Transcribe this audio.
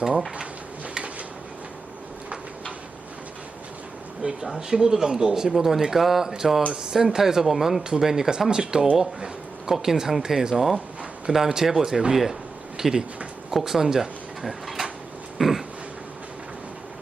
여기 한 15도 정도. 15도니까 저 센터에서 보면 두 배니까 30도 네. 꺾인 상태에서 그 다음에 재보세요. 위에 길이 곡선자. 예.